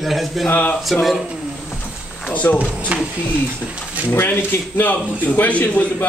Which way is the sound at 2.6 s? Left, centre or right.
Right.